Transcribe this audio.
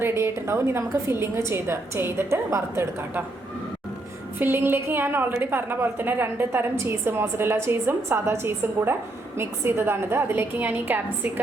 Ready ആയിട്ടുണ്ടാവും. ഇനി നമുക്ക് ഫില്ലിങ് ചെയ്തിട്ട് വറുത്തെടുക്കാം കേട്ടോ. ഫില്ലിങ്ങിലേക്ക് ഞാൻ ഓൾറെഡി പറഞ്ഞ പോലെ തന്നെ രണ്ട് തരം ചീസ്, മോസറല്ല ചീസും സാദാ ചീസും കൂടെ മിക്സ് ചെയ്തതാണിത്. അതിലേക്ക് ഞാൻ ഈ ക്യാപ്സിക്കം